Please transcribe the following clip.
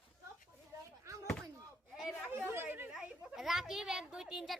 Rakib 1 2 3 4।